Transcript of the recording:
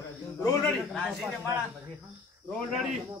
Roll ready. Roll ready.